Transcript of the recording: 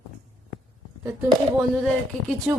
তো তুমি বন্ধুদেরকে কিছু